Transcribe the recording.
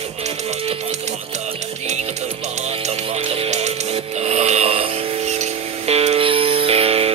またまたまたまた何事またまたまたまた。